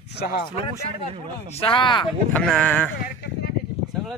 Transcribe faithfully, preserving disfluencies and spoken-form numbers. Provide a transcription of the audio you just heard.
सहा सहा. थांब ना.